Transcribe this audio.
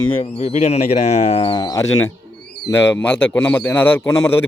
Video நினைக்கிறேன் அர்ஜுன். இந்த மரத்தை கொன்னை மரத்தை, ஏன்னா அதாவது கொன்னை மரத்தை பற்றி.